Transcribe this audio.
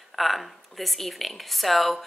this evening. So